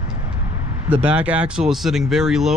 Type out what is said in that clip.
The back axle is sitting very low.